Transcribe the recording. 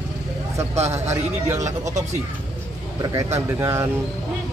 Serta hari ini dia lakukan otopsi berkaitan dengan.